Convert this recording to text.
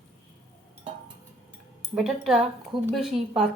ব্যাটারটা খুব বেশি পাতলা।